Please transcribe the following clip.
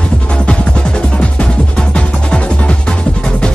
(no speech)